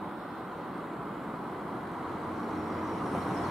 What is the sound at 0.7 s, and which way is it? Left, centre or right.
Vehicle, centre.